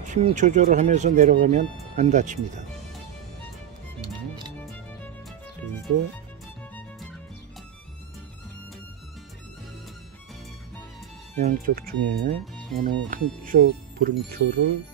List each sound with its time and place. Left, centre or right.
0.0 s speech: right
11.3 s speech: right